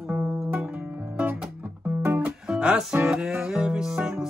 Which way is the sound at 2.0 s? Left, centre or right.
Right.